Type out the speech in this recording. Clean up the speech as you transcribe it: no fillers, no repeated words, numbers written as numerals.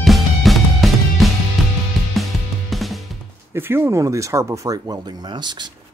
If you own one of these Harbor Freight welding masks,